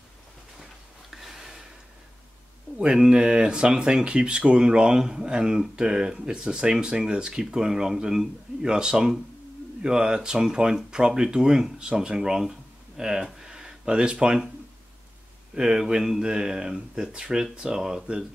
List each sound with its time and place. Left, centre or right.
1.1 s a sound: centre
2.8 s speech: centre
15.5 s speech: centre